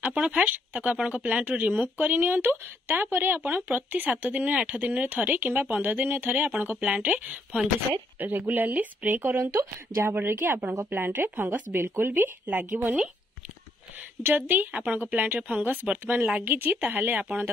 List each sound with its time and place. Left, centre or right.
0.0 s speech: right
0.5 s speech: right
9.5 s a woman's voice: right
10.1 s speech: right
14.2 s speech: right
14.7 s speech: right